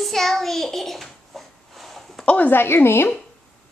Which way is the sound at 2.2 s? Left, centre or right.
Left.